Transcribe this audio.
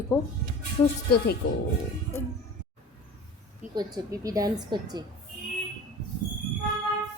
থেকো, সুস্থ থেকো। কি করছে পিপি? ডান্স করছে।